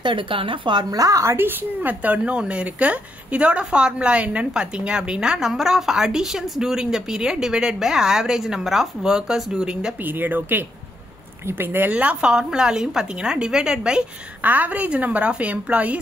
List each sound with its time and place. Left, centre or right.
0.0 s a woman's voice: right
0.8 s a woman's voice: right; by 9.9 s centre
9.9 s a woman's voice: right